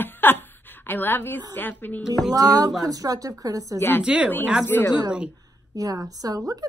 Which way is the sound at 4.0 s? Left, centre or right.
Centre.